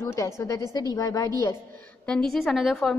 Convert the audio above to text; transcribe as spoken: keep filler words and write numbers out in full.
Root x. So that is the dy by dx. Then this is another formula.